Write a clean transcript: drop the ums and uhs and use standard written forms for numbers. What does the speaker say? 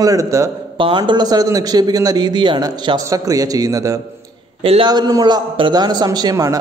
എടുത്ത് പാണ്ടുള്ള സ്ഥലത്ത് നിക്ഷേപിക്കുന്ന രീതിയാണ് ശസ്ത്രക്രിയ ചെയ്യുന്നത്. എല്ലാവരിലുമുള്ള പ്രധാന സംശയമാണ്.